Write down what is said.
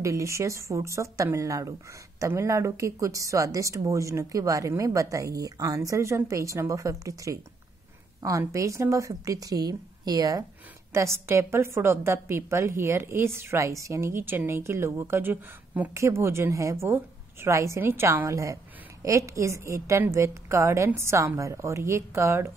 Delicious foods of Tamil Nadu. Tamil Nadu के कुछ स्वादिष्ट भोजनों के बारे में बताइए। Answer is on page number 53. On page number 53 here the staple food of the people here is rice. यानी कि चेन्नई के लोगों का जो मुख्य भोजन है वो राइस यानी चावल है। It is eaten with curd and sambar. और ये कर्ड।